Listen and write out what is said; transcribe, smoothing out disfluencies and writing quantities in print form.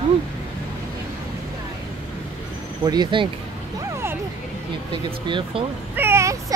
What do you think? Good. You think it's beautiful? For